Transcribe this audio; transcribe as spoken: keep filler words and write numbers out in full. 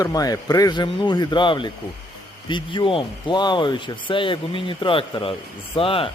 Має прижимну гідравліку, підйом, плаваюче, все як у міні-трактора. За